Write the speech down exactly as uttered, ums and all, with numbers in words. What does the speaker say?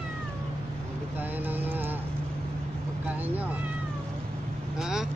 Bili tayo ng uh, pagkain nyo. Ha?